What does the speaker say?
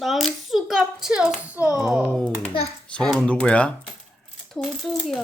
난 수갑 채웠어. 오, 서우는 누구야? 도둑이야.